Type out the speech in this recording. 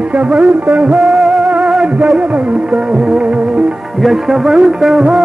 यशवंत हो, जयवंत हो, यशवंत हो.